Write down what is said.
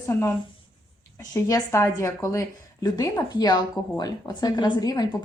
Що є стадія, коли людина п'є алкоголь, оце якраз рівень.